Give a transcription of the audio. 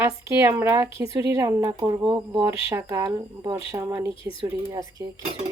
আজকে আমরা খিচুড়ি রান্না করব। বর্ষাকাল, বর্ষা মানে খিচুড়ি। আজকে খিচুড়ি।